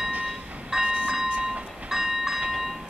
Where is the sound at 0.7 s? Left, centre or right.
Centre.